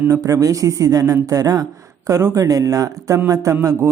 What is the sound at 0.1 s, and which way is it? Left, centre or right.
Speech, right.